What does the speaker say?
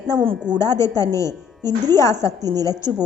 യത്നവും കൂടാതെ തന്നെ ഇന്ദ്രിയാസക്തി നിലച്ചുപോകും.